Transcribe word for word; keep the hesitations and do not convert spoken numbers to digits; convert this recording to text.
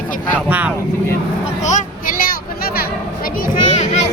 ข้าว โอ้เห็นแล้วเพิ่นมาแบบสวัสดีค่ะไอ้